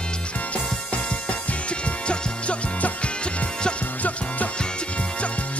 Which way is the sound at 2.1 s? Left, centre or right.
Left.